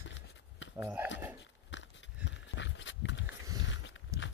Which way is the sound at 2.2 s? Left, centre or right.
Left.